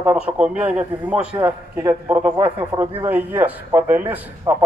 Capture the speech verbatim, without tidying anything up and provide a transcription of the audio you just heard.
Τα νοσοκομεία, για τη δημόσια και για την πρωτοβάθμια φροντίδα υγείας. Παντελής.